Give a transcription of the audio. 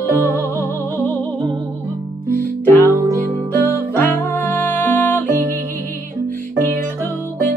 Blow. Down in the valley, hear the wind.